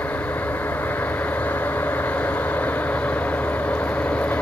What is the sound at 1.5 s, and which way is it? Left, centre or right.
Vehicle, centre.